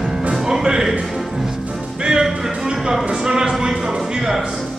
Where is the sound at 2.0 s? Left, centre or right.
Centre.